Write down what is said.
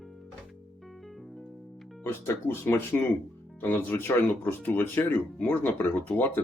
Ось таку смачну та надзвичайно просту вечерю можна приготувати.